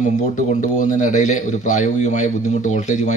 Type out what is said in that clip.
മുമ്പോട്ട് കൊണ്ടുപോകുന്നതിനിടയിലെ ഒരു പ്രായോഗികമായ ബുദ്ധിമുട്ട് വോൾട്ടേജുമായി.